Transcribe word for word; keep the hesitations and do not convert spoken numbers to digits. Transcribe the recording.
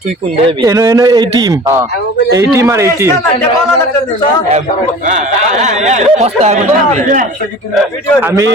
এনো এনো এই টিম, এই টিম আর এই টিম। আমি।